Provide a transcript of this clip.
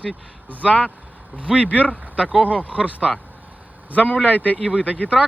За вибір такого Хорста. Замовляйте і ви такий трактор.